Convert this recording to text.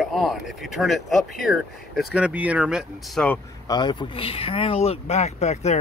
On. If you turn it up here, it's going to be intermittent. So if we kind of look back there,